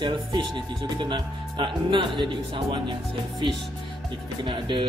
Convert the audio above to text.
Selfish nanti. So kita tak nak jadi usahawan yang selfish. Jadi kita kena ada.